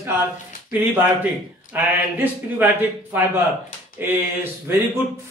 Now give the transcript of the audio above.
Called prebiotic, and this prebiotic fiber is very good.